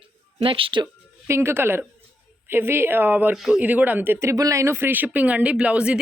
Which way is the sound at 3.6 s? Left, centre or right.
Right.